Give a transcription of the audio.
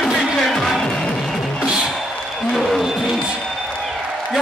Weekend, man. Yo, peace.